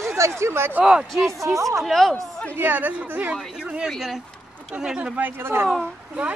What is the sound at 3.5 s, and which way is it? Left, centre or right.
Speech, centre.